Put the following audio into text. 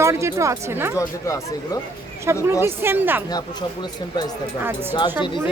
জর্জেটও আছে না? জর্জেটও আছে এগুলো। সবগুলো কি সেম দাম? হ্যাঁ আপু, সবগুলো সেম প্রাইস থাকবে আপু। যার যে আচ্ছা, সবগুলোই।